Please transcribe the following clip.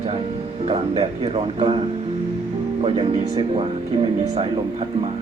ใจกลางแดดที่ร้อนกล้า ก็ยังดีเสียกว่าที่ไม่มีสายลมพัดมา